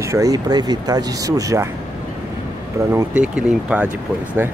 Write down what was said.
Aí para evitar de sujar, para não ter que limpar depois, né?